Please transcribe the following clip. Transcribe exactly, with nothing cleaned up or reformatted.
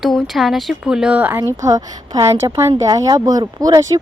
तू छान अशी फुलं आणि फ फळांच्या फांद्या ह्या भरपूर अशी.